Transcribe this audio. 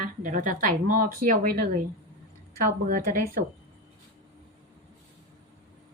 เดี๋ยวเราจะใส่หม้อเคี่ยวไว้เลย ข้าวเบือจะได้สุก